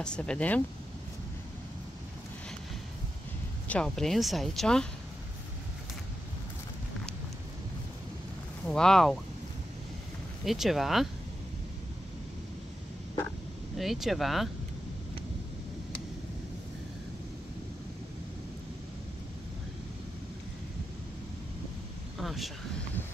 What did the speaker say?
Să vedem ce au prins aici. Wow! E ceva. E ceva. Așa.